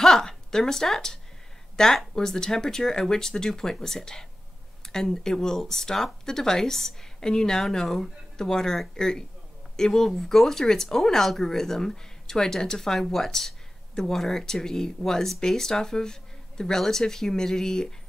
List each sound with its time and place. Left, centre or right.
0.0 s a woman's voice: centre